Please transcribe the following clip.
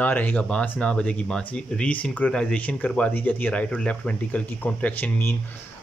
ना रहेगा बांस, ना बजेगी बांसुरी। रीसिंक्रोनाइजेशन करवा दी जाती है राइट और लेफ्ट वेंट्रिकल की कॉन्ट्रैक्शन मीन।